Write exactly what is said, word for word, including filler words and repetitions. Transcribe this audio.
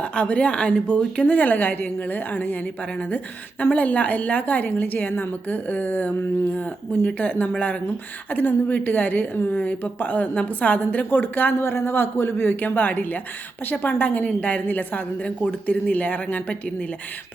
അവർ അനുഭവിക്കുന്ന ചില കാര്യങ്ങൾ ആണ് ഞാനീ പറയണത്. നമ്മളെല്ലാ എല്ലാ കാര്യങ്ങളും ചെയ്യാൻ നമുക്ക് മുന്നിട്ട് നമ്മളിറങ്ങും. അതിനൊന്നും വീട്ടുകാർ ഇപ്പോൾ നമുക്ക് സ്വാതന്ത്ര്യം കൊടുക്കുക എന്ന് പറയുന്ന വാക്ക് പോലും ഉപയോഗിക്കാൻ പാടില്ല. പക്ഷേ പണ്ട് അങ്ങനെ ഉണ്ടായിരുന്നില്ല, സ്വാതന്ത്ര്യം കൊടുത്തിരുന്നില്ല, ഇറങ്ങാൻ പറ്റിയിരുന്നില്ല.